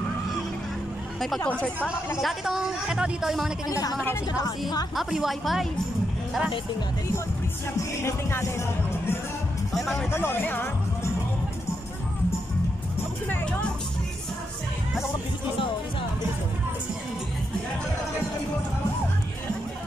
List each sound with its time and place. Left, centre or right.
1.4 s speech: centre
2.2 s speech: centre
3.6 s a woman's voice: left
4.9 s a woman's voice: centre
8.0 s music: left
9.7 s speech: centre
10.1 s speech: left